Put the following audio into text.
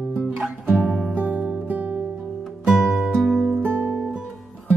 (no speech)